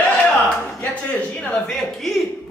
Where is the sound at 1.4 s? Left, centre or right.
Centre.